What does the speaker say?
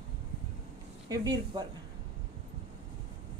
எப்படி இருக்கு பாருங்க.